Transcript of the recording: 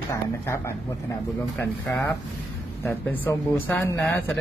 ต่างๆนะครับอนุโมทนาบุญร่วมกันครับ แต่เป็นทรงบูสั้นนะจะ